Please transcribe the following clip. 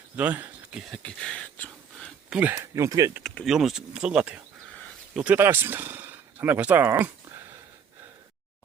그죠? 새끼, 새끼. 두 개, 이건 두 개, 이러면 쓴 것 같아요. 이거 두 개 따가겠습니다. 상당히 발상.